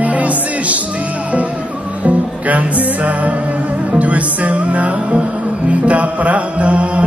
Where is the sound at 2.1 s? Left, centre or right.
Right.